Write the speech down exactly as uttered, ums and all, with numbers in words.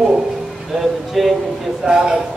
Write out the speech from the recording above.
ដែលជជែកពិភាក្សា។